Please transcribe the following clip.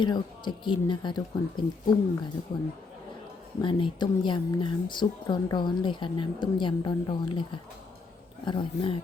ที่เราจะกินนะคะ ทุกคนเป็นกุ้งค่ะทุกคน มาในต้มยำน้ำซุปร้อนๆเลยค่ะ น้ำต้มยำร้อนๆเลยค่ะ อร่อยมาก